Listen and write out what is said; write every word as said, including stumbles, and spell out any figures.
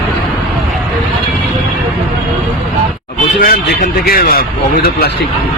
বলছি ম্যাডাম, যেখান থেকে আহ, অবৈধ প্লাস্টিক।